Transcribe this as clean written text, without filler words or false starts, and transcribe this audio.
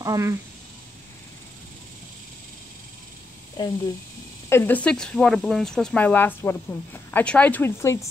And the 6 water balloons plus my last water balloon. I tried to inflate